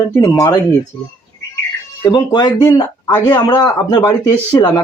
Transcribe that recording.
তিনি মারা গিয়েছিলেন এবং কয়েকদিন আগে আমরা আপনার বাড়িতে এসেছিলাম।